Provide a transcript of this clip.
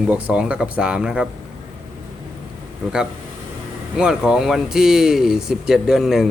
บวก2เท่ากับ3นะครับ ดูครับ งวดของวันที่ 17 เดือน